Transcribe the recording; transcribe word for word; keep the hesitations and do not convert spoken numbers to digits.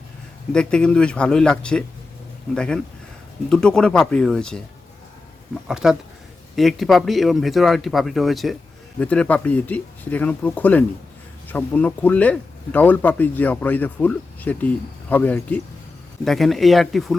দেখতে কিন্তু বেশ ভালোই লাগছে। দেখেন দুটো করে পাপড়ি রয়েছে, অর্থাৎ এই একটি পাপড়ি এবং ভেতরে আরেকটি পাপড়ি রয়েছে। ভেতরের পাপড়ি যেটি সেটি এখনও পুরো খোলেনি, সম্পূর্ণ খুললে ডবল পাপড়ির যে অপরাজিতা ফুল সেটি হবে আর কি। দেখেন এই একটি ফুল।